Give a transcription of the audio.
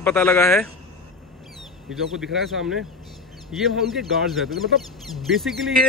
पता लगा है, ये जो आपको दिख रहा है सामने, ये वहाँ उनके गार्ड्स रहते थे। मतलब बेसिकली ये।